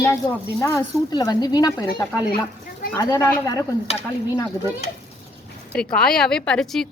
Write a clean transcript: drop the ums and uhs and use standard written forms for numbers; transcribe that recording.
என்னாகும் அப்படின்னா சூட்டில் வந்து வீணாக போயிடும் தக்காளிலாம். அதனால் வேற கொஞ்சம் தக்காளி வீணாகுது. சரி, காயாவே பறித்து.